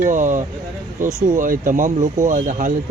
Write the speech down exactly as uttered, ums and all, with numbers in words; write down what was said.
તો શું એ તમામ લોકો હાલ?